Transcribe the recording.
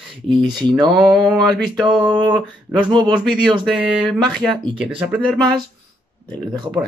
Y si no has visto los nuevos vídeos de magia y quieres aprender más, te los dejo por ahí.